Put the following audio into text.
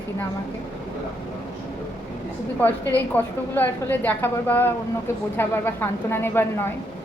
কিনা আমাকে। খুবই কষ্টের এই কষ্টগুলো আসলে দেখাবার বা অন্যকে বোঝাবার বা সান্ত্বনা নেবার নয়।